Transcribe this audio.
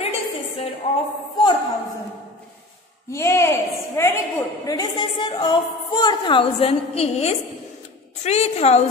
Predecessor of 4000? Yes, very good. Predecessor of 4000 is 3000.